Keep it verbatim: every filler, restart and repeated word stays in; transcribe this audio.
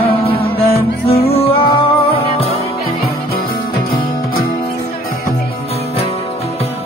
Then flew off.